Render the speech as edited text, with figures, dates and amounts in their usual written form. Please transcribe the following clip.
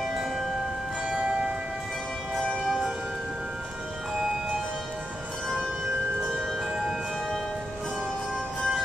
(no speech)